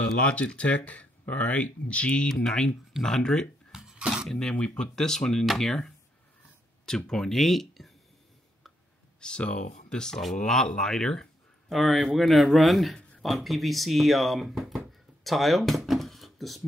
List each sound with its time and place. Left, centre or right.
0.2 s speech: left
3.7 s a sound: centre
4.3 s speech: centre
4.6 s speech: left
4.9 s speech: centre
7.1 s speech: centre
9.2 s speech: left
11.7 s speech: centre
14.6 s a sound: centre
15.2 s speech: centre